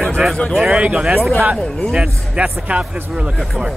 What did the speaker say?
There you go. That's the confidence we were looking for.